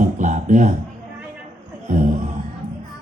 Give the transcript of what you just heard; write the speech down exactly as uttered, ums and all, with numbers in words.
ต้องกราบเด้อ เออ